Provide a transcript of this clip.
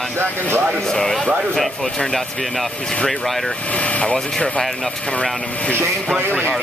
So I'm thankful it turned out to be enough. He's a great rider. I wasn't sure if I had enough to come around him. He was going pretty hard.